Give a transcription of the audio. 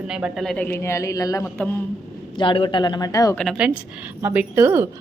ఉన్నాయి, బట్టలు అయితే క్లీన్ చేయాలి. ఇళ్ళల్లో మొత్తం జాడు కొట్టాలన్నమాట. ఓకేనా ఫ్రెండ్స్? మా బిట్టు.